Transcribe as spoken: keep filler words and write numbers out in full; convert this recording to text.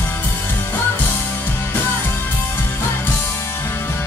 (no speech)